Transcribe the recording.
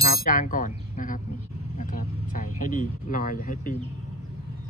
ครับยางก่อนนะครับนี่นะครับ ใส่ให้ดีรอยอย่าให้ปีน